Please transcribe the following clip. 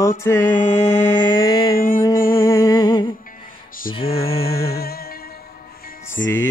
T'aimer, je.